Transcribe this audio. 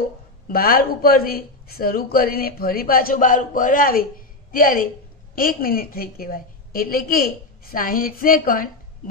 12 ઉપરથી શરૂ કરીને ફરી પાછો 12 ઉપર આવે ત્યારે 1 મિનિટ થઈ કહેવાય, એટલે કે 60 સેકન્ડ.